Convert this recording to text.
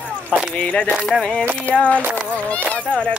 10,000 దండమే వియ్యాలో పాతాల.